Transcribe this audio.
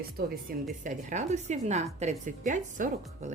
180 градусів на 35-40 хвилин.